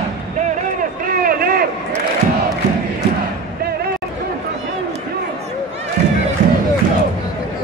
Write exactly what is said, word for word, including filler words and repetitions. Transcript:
Queremos traballar. Queremos.